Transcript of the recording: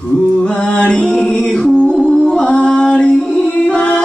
ふわりふわり。